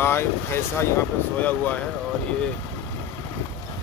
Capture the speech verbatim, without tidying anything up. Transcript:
गाय भैंसा यहाँ पे सोया हुआ है और ये।